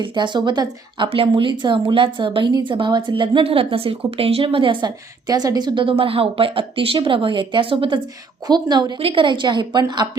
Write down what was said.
त्यासोबतच आपल्या मुलीचं, मुलाचं, बहिणीचं, भावाचं लग्न ठरत नसेल, खूप टेन्शनमध्ये असाल, त्यासाठी सुद्धा तुम्हाला हा उपाय अतिशय प्रभावी आहे. त्यासोबतच खूप नोकरी करायची आहे पण आपल्या